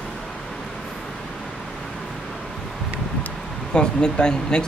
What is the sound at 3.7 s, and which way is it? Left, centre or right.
Speech, centre.